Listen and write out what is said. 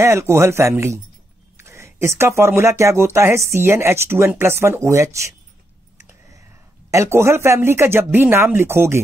Alcohol family, इसका formula क्या होता है? CnH2n+1OH। Alcohol family का जब भी नाम लिखोगे।